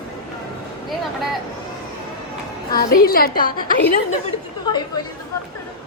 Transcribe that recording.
ഇത് നമ്മുടെ അറിയില്ല കേട്ടാ, അതിനൊന്ന് പിടിച്ചിട്ട് പോയി പോലീസ് പുറത്തിടും.